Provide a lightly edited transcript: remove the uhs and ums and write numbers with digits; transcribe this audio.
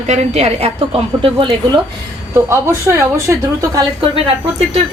Guarantee, আর এত comfortable এগুলো। তো অবশ্যই অবশ্যই দ্রুত কালেক্ট করবেন। আর প্রত্যেকটার।